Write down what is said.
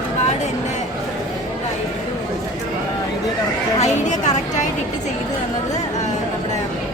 ഒരുപാട് എന്റെ ഐഡിയ കറക്റ്റായിട്ട് ഇട്ട് ചെയ്തു തന്നത് നമ്മുടെ.